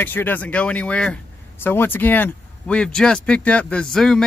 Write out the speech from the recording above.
Make sure it doesn't go anywhere. So once again, we have just picked up the Zoo